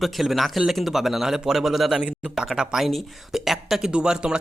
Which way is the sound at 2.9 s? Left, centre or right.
Centre.